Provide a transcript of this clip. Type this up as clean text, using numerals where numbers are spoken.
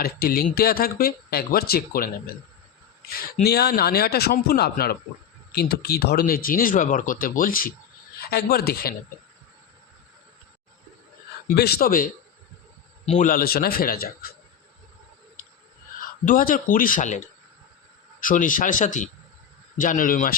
আরেকটি লিঙ্ক দেওয়া থাকবে, একবার চেক করে নেবেন। নেওয়া না নেওয়াটা সম্পূর্ণ আপনার ওপর, কিন্তু কী ধরনের জিনিস ব্যবহার করতে বলছি একবার দেখে নেবেন। বেশ, তবে মূল আলোচনায় ফেরা যাক। 2020 সালের শনি সাড়ে সাতি জানুয়ারি মাস।